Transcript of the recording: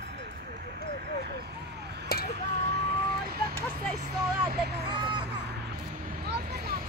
ای وای، به قصه.